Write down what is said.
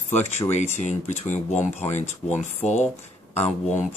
Fluctuating between 1.14 and